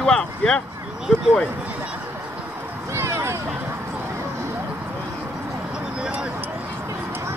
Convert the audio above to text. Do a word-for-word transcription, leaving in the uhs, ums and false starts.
You out, yeah? Good boy.